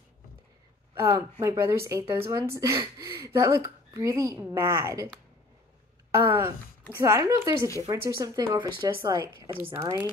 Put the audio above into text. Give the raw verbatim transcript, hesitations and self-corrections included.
Um, my brothers ate those ones that look really mad. Um, so I don't know if there's a difference or something, or if it's just like a design.